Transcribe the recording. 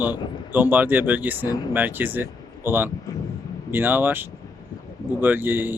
Lombardiya bölgesinin merkezi olan bina var. Bu bölgeyi